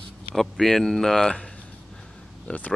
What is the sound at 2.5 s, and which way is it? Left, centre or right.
Speech, left.